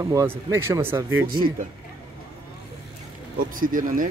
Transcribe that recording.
Famosa. Como é que chama essa verdinha? Fuchsita. Obsidiana negra.